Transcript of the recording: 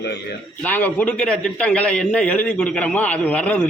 நாங்கள் கொடுக்குற திட்டங்களை என்ன எழுதி கொடுக்குறோமோ அது வர்றது.